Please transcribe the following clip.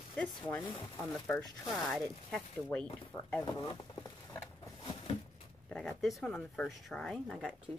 This one on the first try. I didn't have to wait forever. But I got this one on the first try, and I got two